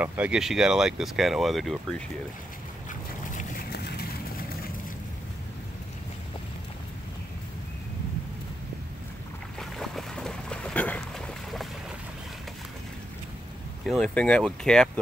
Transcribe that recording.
I guess you gotta like this kind of weather to appreciate it. The only thing that would cap the